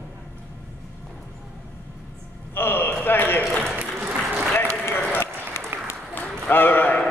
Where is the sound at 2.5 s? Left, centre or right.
Left.